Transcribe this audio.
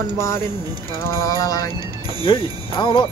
วันวาเลนไทน์ เฮ้ย เอาโลด